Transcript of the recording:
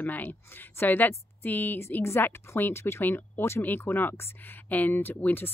May. So that's the exact point between autumn equinox and winter.